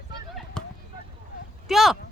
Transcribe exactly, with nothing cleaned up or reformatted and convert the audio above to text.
뛰어!